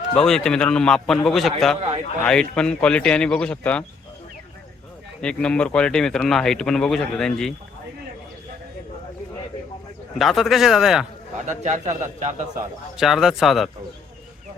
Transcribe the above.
बघू शकता मित्रांनो, माप पण बघू शकता, हाईट पण क्वालिटी आणि बघू शकता, एक नंबर क्वालिटी मित्रांनो. हाईट पण बघू शकता त्यांची. दातात कसे दादा या? दादा, चार चार दात, चार दात, सहा दात. चार दात, सहा दात.